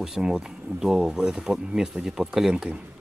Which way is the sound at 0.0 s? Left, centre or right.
Centre.